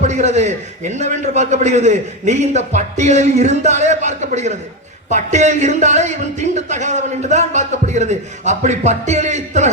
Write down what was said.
என்னவென்று பார்க்கப்படுகிறது? நீ இந்த பட்டியலில் இருந்தாலே பார்க்கப்படுகிறது. பட்டியலில் இருந்தாலே இவன் தீண்டத்தகாதவன் என்றுதான் பார்க்கப்படுகிறது. அப்படி பட்டியலில் இத்தனை